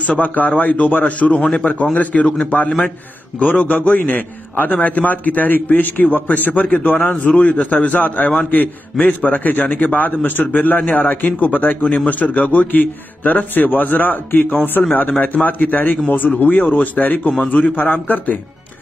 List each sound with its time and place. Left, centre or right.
0.0 s a man's voice: left
2.2 s a man's voice: left
3.3 s a man's voice: left